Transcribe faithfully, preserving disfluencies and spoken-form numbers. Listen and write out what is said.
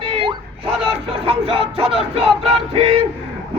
সদস্য সংসদ সদস্য প্রার্থী।